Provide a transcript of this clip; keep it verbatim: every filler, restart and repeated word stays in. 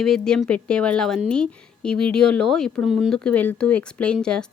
నైవేద్యం పెట్టేవాళ్ళు అవన్నీ ఈ వీడియోలో ఇప్పుడు ముందుకు వెళ్తూ ఎక్స్ప్లెయిన్ చేస్తాను.